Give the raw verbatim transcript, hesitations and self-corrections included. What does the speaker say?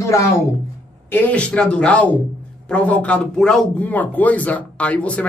Dural, extradural, provocado por alguma coisa, aí você vai